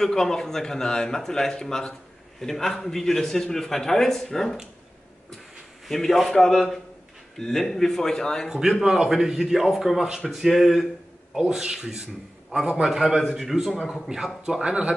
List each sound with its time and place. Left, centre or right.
0.0 s a man's voice: centre
5.9 s a man's voice: centre
8.5 s a man's voice: centre